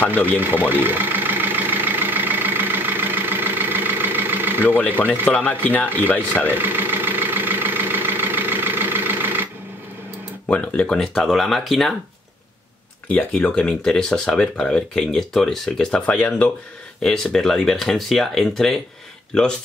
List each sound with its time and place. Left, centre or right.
0.4 s vehicle: right
4.7 s speech: centre
6.4 s vehicle: right
10.5 s speech: centre
13.1 s speech: centre